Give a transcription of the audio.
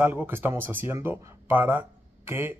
Algo que estamos haciendo para que